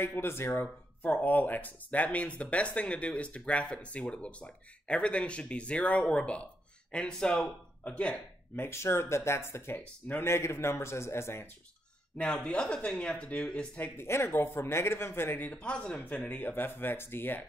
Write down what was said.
Equal to 0 for all x's. That means the best thing to do is to graph it and see what it looks like. Everything should be 0 or above. And so, again, make sure that that's the case. No negative numbers as answers. Now, the other thing you have to do is take the integral from negative infinity to positive infinity of f of x dx.